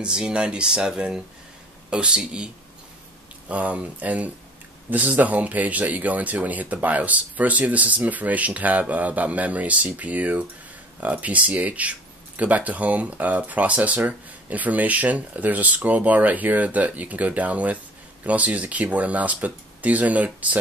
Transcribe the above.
Z97 OCE. And this is the home page that you go into when you hit the BIOS. First, you have the system information tab about memory, CPU, PCH. Go back to home, processor information. There's a scroll bar right here that you can go down with. You can also use the keyboard and mouse, but these are no